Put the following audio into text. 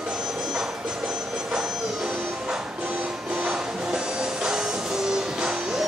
(no speech)